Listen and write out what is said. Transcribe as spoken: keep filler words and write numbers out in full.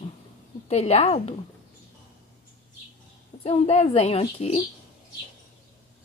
O telhado. Vou fazer um desenho aqui.